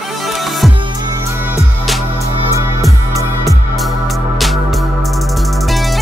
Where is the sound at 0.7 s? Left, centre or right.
Centre.